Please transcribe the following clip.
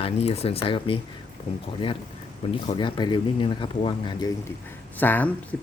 นี่จะเซินไซส์แบบนี้ ผมขออนุญาตวันนี้ขออนุญาตไปเร็วนิดนึงนะครับ เพราะว่างานเยอะจริงๆ